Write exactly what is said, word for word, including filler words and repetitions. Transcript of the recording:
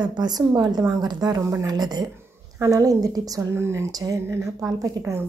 பசும்பால் வாங்குறது தான் ரொம்ப நல்லது. ஆனாலும் இந்த டிப் சொல்லணும்னு நினச்சேன். என்னென்னா, பால் பாக்கெட் வாங்கும்.